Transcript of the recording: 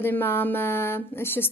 Tady máme 6.